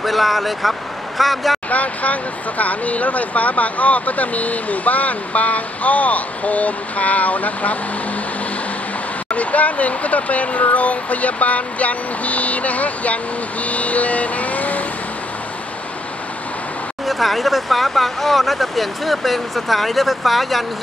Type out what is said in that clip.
เวลาเลยครับ ข้ามย่านด้านข้างสถานีรถไฟฟ้าบางอ้อก็จะมีหมู่บ้านบางอ้อโฮมทาวน์นะครับ อีกด้านหนึ่งก็จะเป็นโรงพยาบาลยันฮีนะฮะยันฮีเลยนะ สถานีรถไฟฟ้าบางอ้อน่าจะเปลี่ยนชื่อเป็นสถานีรถไฟฟ้ายันฮี